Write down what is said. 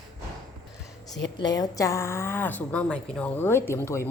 เสร็จแล้วจ้า ซุปหน่อไม้พี่น้องเอ้ย เต็มถ้วย